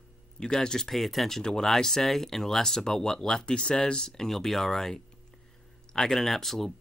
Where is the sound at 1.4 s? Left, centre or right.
Centre.